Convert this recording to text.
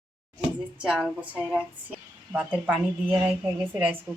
এই যে চাল গোছাই রাখছি, ভাতের পানি দিয়ে রেখে গেছি রাইস।